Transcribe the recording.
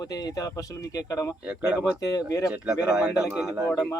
ఇతర పశువులు మీకు ఎక్కడమా, లేకపోతే వేరే చెట్లకు వేరే మందలకి రాయడమా, వెళ్ళిపోవడమా.